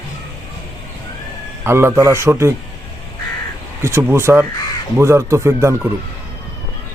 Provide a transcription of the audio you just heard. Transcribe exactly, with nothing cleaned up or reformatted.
আল্লাহ তালা সঠিক কিছু বোঝার বোঝার তৌফিক দান করুক।